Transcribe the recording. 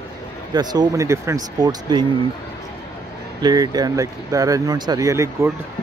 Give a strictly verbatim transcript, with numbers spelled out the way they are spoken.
There are so many different sports being played and like the arrangements are really good.